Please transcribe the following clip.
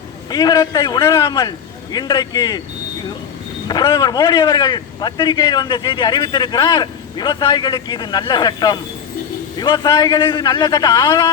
தீவிரத்தை உணராமல் இன்றைக்கு பிரதமர் மோடி அவர்கள் பத்திரிகையில் வந்த செய்தி அறிவித்திருக்கிறார், விவசாயிகளுக்கு இது நல்ல சட்டம், விவசாயிகளுக்கு இது நல்ல சட்டம்.